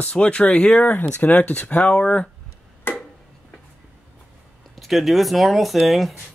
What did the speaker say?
Switch right here, it's connected to power. It's gonna do its normal thing.